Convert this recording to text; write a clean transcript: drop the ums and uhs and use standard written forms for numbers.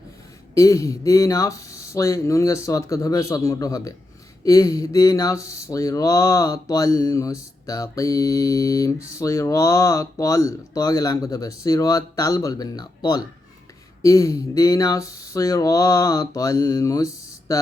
ইহদিনাস, নুন গে সদকে হবে, সদ মোটো হবে। ইহদিনাস সিরাতাল মুস্তাকিম, সিরাতাল, ত গেলাম করতে হবে, সিরাতাল বলবেন না, তল। ইহদিনাস সিরাতাল।